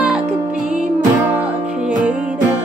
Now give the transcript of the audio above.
I could be more creative.